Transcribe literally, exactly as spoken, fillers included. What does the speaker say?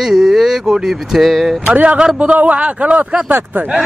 Igu dhibte. Aryaa Qarbudoo, waxaa kalood ka tagtay.